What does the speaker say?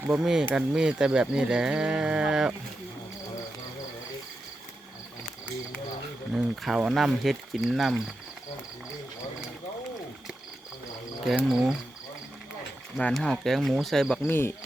บ่มีกันมีแต่แบบนี้แหล้ว นึ่งข้าวนำ เฮ็ดกินนำ แกงหมู บ้านเฮาแกงหมูใส่บักมี่